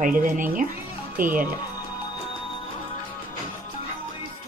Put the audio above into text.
വഴുതനങ്ങ തീയൽ.